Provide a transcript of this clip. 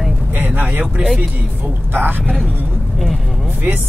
É, não, eu preferi voltar pra mim, ver.